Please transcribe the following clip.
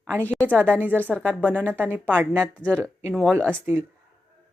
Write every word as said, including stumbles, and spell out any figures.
आणि हेच अदानी जर सरकार बनवण्यात आणि पाडण्यात जर इन्व्हॉल्व असतील.